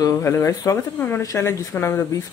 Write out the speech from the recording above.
तो hello guys, स्वागत है आपका हमारे चैनल जिसका नाम है।